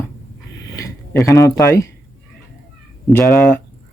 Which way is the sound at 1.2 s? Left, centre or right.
Centre.